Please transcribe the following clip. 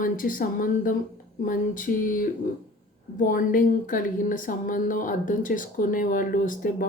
మంచి సంబంధం, మంచి బాండింగ్ కలిగిన సంబంధం, అర్థం చేసుకునే వాళ్ళు వస్తే.